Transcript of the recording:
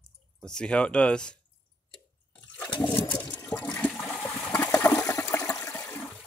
Let's see how it does.